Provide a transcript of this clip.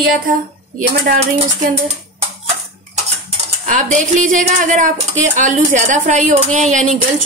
लिया था, ये मैं डाल रही हूँ इसके अंदर। आप देख लीजिएगा, अगर आपके आलू ज्यादा फ्राई हो गए हैं यानी गल।